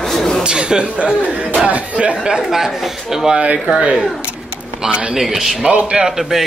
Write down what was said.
That crazy. My nigga smoked out the back.